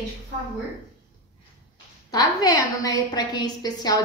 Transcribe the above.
Por favor. Tá vendo, né? Pra quem é especial.